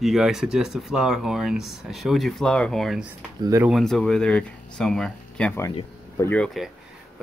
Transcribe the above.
You guys suggested flowerhorns. I showed you flowerhorns. The little ones over there somewhere. Can't find you, but you're okay.